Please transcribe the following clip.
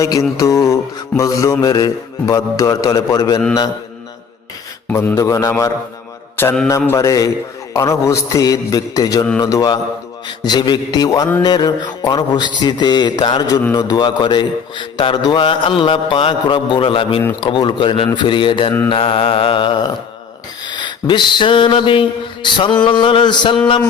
কিন্তু মজলুমের বদদোয়ার তলে পড়বেন না। বন্ধুগণ আমার, 4 নম্বরে অনুপস্থিত ব্যক্তির জন্য দোয়া। যে ব্যক্তি অন্যের অনুপস্থিতিতে তার জন্য দোয়া করে, তার দোয়া আল্লাহ পাক রব্বুল আলামিন কবুল করে নেন, ফিরিয়ে দেন না। বিশ্বনবী সাল্লাল্লাহু আলাইহি সাল্লাম।